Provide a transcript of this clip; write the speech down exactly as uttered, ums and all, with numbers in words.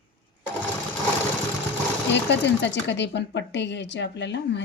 एकच इंचाची कधी पण पट्टी घ्यायची आपल्याला.